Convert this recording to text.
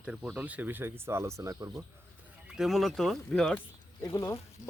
পটল সে বিষয়ে কিছু আলোচনা করব। তো মূলত ভিউয়ার্স, এগুলো।